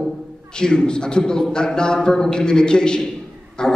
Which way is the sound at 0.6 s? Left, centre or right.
Centre.